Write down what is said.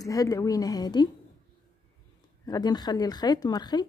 لهاد العوينة هادي غادي نخلي الخيط مرخي.